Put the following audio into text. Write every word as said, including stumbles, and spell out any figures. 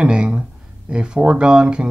Winning a foregone conclusion.